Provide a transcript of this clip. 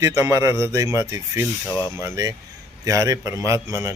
તમારા હૃદયમાંથી ફીલ થવા માંડે ત્યારે પરમાત્માના.